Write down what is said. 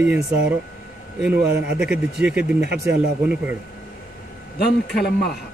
Leeyihiin saaro inuu Aadan Cadde ka dejiye, kadibna xabsi aan la aqoonin ku xidho. Dan kale ma laha.